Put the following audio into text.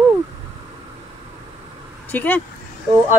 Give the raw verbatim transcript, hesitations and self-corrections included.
ठीक है। तो।